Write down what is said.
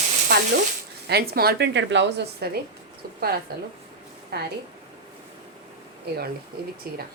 పళ్ళు and small printed blouse వస్తుంది. Super అసలు శారీ. ఇదిగోండి, ఇది చీర.